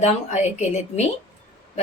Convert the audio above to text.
बदाम हे केलेत मी.